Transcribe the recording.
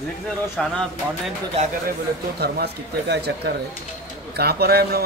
देखते रहो शाना ऑनलाइन पे क्या कर रहे हैं बोले तो थर्मास कितने का है चेक कर रहे। कहाँ पर है हम लोग?